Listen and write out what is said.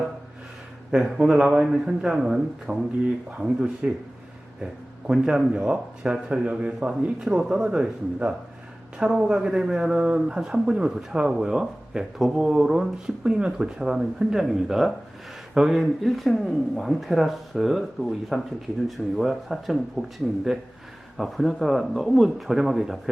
네, 오늘 나와 있는 현장은 경기 광주시 곤잠역 지하철역에서 한 1km 떨어져 있습니다. 차로 가게 되면은 한 3분이면 도착하고요. 도보로는 10분이면 도착하는 현장입니다. 여긴 1층 왕테라스, 또 2, 3층 기준층이고요. 4층 복층인데 분양가가 너무 저렴하게 잡혀.